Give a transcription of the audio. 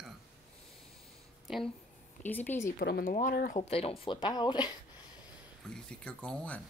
And easy peasy, put them in the water, hope they don't flip out. Where do you think you're going?